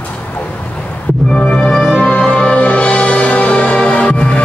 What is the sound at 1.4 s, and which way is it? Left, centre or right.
Music, left.